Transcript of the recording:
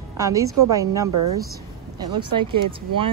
These go by numbers. It looks like it's 1